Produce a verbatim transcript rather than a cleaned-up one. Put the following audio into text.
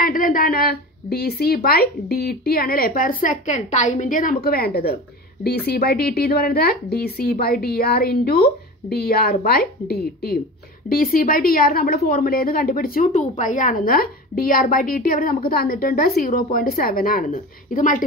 വേണ്ടത് എന്താണ്? D C by D T ആണ് അല്ലെ? പെർ സെക്കൻഡ് ടൈമിന്റെ നമുക്ക് വേണ്ടത്. D C by D T എന്ന് പറയുന്നത് D C by D R into D R by D T. D C by D R നമ്മൾ ഫോർമുലയിൽ കണ്ടുപിടിച്ചു ടു പൈ ആണെന്ന്. D R by D T അവർ നമുക്ക് തന്നിട്ടുണ്ട് zero point seven ആണെന്ന്. ഇത് മൾട്ടി.